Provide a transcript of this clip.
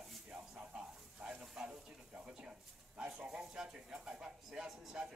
一条300，来200，这两条阁请你。来，手工虾卷200块，谁要吃虾卷？